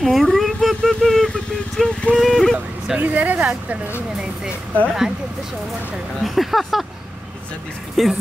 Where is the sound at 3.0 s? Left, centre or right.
Right.